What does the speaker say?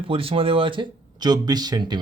পরিসীমা দেওয়া আছে 24 সেন্টিমিটার।